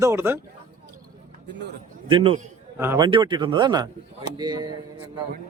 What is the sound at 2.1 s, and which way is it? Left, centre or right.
A man's voice, centre.